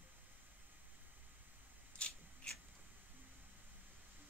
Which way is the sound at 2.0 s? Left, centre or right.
Left.